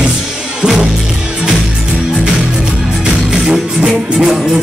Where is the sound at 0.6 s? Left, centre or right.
Centre.